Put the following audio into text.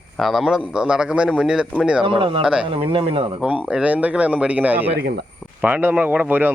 നമ്മൾ നടക്കുന്നതിന് മുന്നിൽ മുന്നിൽ നടന്നോളും അല്ലേ? മിന്നെ മിന്നെ നടക്കും. അപ്പം ഇഴജന്തുക്കളെ ഒന്നും പേടിക്കേണ്ട കാര്യമില്ല. പേടിക്കണ്ട. പാണ്ട് നമ്മളെ കൂടെ പോരുവാന്ന്.